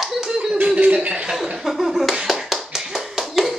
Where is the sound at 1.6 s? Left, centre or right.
Centre.